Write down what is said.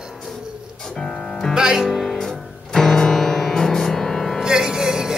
Bye. Yeah.